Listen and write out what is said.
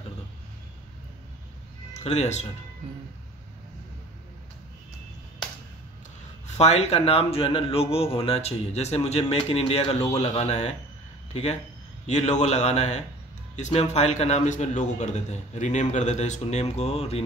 कर दो, कर दिया स्टार्ट। फाइल का नाम जो है ना लोगो होना चाहिए। जैसे मुझे मेक इन इंडिया का लोगो लगाना है, ठीक है, ये लोगो लगाना है, इसमें हम फाइल का नाम इसमें लोगो कर देते हैं, रीनेम कर देते हैं इसको, नेम को।